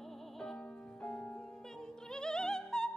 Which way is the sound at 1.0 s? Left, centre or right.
Left.